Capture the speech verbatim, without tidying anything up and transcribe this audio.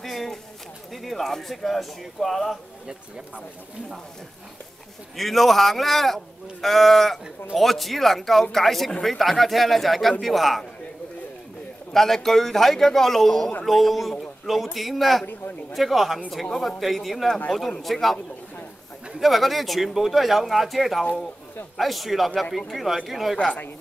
啲呢啲藍色嘅樹掛啦。一至一百有幾大？沿路行咧，誒、我只能夠解釋俾大家聽咧，就係跟標行。但係具體嘅個路路路點咧，即係個行程嗰個地點咧，我都唔識噏，因為嗰啲全部都係有瓦遮頭喺樹林入邊捐來捐去嘅。